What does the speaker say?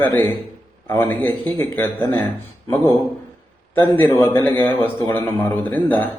ವ್ಯಾಪಾರಿ ಅವನಿಗೆ ಹೀಗೆ ಕೇಳ್ತಾನೆ, ಮಗು, ತಂದಿರುವ ಬೆಲೆಗೆ ವಸ್ತುಗಳನ್ನು ಮಾರುವುದರಿಂದ.